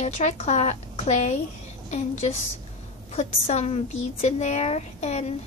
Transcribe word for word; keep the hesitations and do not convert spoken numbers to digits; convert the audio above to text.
Hair dry clay and just put some beads in there and.